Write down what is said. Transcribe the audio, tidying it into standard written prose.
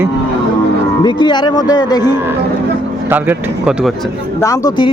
বিক্রি আরের মধ্যে দেখি। টার্গেট কত করছেন? দাম তো 30।